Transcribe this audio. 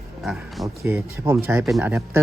อ่ะโอเคผมใช้เป็นอะแดปเตอร์